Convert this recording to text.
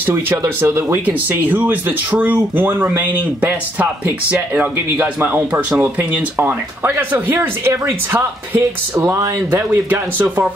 To each other so that we can see who is the true one remaining best top pick set, and I'll give you guys my own personal opinions on it. Alright guys, so here's every top picks line that we have gotten so far.